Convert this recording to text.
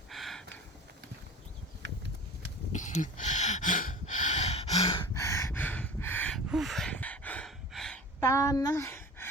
Tana.